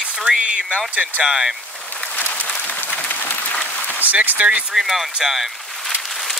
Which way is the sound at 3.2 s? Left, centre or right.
Left.